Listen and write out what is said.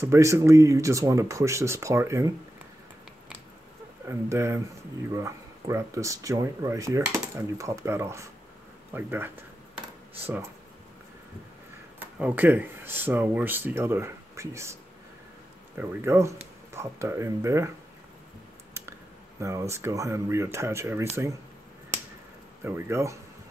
So basically you just want to push this part in, and then you grab this joint right here and you pop that off like that. So, okay, so where's the other piece? There we go. Pop that in there. Now let's go ahead and reattach everything. There we go.